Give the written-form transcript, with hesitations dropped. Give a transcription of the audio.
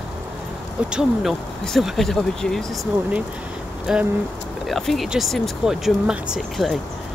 Autumnal is the word I would use this morning. I think it just seems quite dramatically.